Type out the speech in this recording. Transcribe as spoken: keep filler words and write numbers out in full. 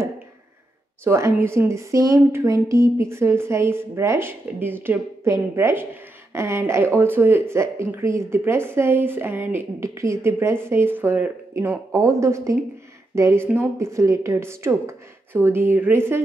So I'm using the same twenty pixel size brush, digital pen brush, and I also increase the brush size and decrease the brush size for you know all those things. There is no pixelated stroke. So the result